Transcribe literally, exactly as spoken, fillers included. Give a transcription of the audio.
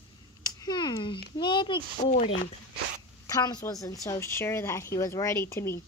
Hmm, maybe Gordon. Thomas wasn't so sure that he was ready to meet.